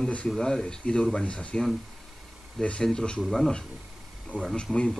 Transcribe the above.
De ciudades y de urbanización de centros urbanos muy importantes.